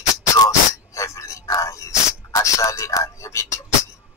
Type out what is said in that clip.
It draws heavily and is actually an heavy-duty.